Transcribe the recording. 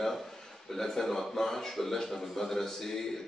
بال 2012 بلشنا بالمدرسة.